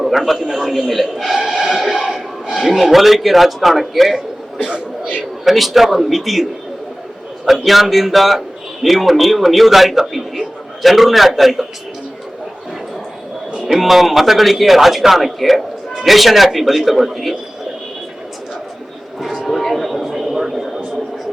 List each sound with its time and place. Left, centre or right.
0.0 s a man's voice: centre
5.5 s speech: centre
13.7 s speech: centre
19.5 s a sound: centre